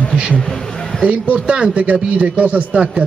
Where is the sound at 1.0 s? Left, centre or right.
Right.